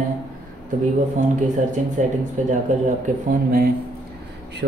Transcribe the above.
तो Vivo phone की searching settings पे जाकर जो आपके फ़ोन में।